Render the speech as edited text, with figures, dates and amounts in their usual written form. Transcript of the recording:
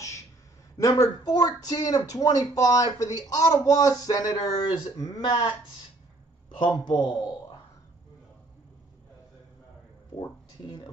Numbered 14 of 25 for the Ottawa Senators, Matt Puempel. 14 of